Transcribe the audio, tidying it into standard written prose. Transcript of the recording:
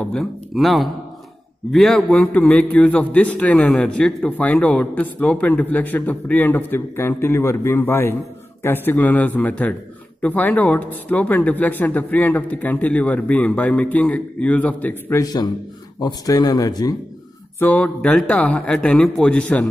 Problem. Now we are going to make use of this strain energy to find out the slope and deflection at the free end of the cantilever beam by Castigliano's method. To find out slope and deflection at the free end of the cantilever beam by making use of the expression of strain energy. So delta at any position.